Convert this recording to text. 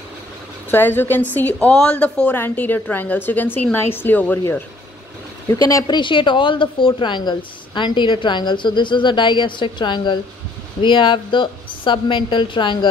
So as you can see, all the four anterior triangles, you can see nicely over here. You can appreciate all the four triangles, anterior triangles. So this is a digastric triangle. We have the submental triangle.